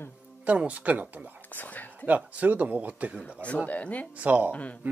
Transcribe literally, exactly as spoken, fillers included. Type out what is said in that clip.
たらもうすっかり治ったんだから。そうだよね。だからそういうことも起こってくるんだからな。そうだよね。そう。うん。